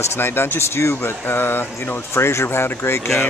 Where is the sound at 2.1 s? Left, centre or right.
Left.